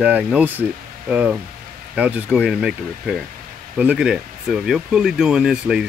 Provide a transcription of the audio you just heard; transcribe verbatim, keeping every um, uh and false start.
Diagnose it, um, I'll just go ahead and make the repair. But look at that. So if your pulley doing this, ladies